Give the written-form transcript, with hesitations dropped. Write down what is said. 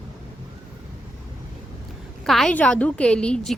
काय जादू केली जी.